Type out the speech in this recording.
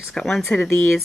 Just got one set of these.